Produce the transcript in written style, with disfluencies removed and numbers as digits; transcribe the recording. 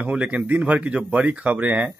हूं, लेकिन दिन भर की जो बड़ी खबरें हैं।